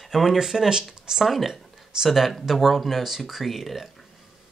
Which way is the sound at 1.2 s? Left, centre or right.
Centre.